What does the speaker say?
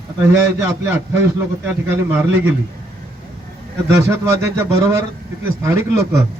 आता ह्या जे आपले 28 लोक त्या ठिकाणी मारली गेली, त्या दहशतवाद्यांच्या बरोबर तिथले स्थानिक लोक.